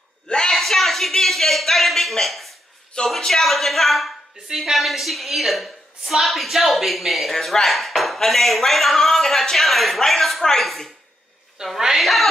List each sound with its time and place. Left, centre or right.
0.3 s a sound: centre
0.6 s speech: centre
2.9 s a woman's voice: left
3.3 s a woman's voice: centre
11.6 s a woman's voice: centre